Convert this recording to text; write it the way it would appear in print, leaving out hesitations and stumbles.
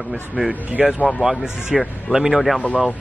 Vlogmas mood. If you guys want Vlogmas this year, let me know down below.